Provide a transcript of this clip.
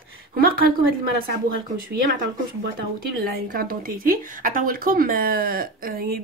هما قال لكم هاد المرة صعبوها لكم شوية، ما عطاولكمش boîte à outils ولا une carte d'identité، عطاو لكم.